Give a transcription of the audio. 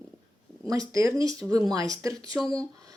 Майстерність, ви майстер в цьому.